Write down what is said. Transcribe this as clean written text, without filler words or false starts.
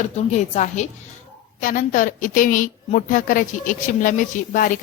परतून घ्यायचं आहे. त्यानंतर इथे मी मोठ्या आकाराची एक शिमला मिरची बारीक.